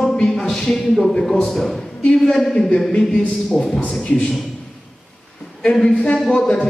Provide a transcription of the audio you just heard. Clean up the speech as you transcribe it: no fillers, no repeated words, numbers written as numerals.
Be ashamed of the gospel, even in the midst of persecution. And we thank God that.